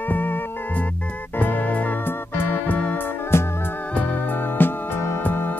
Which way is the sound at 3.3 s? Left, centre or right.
Left.